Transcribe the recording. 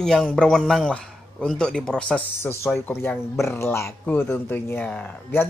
Yang berwenang lah untuk diproses sesuai hukum yang berlaku tentunya. Biar.